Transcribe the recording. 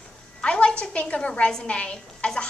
I like to think of a resume as a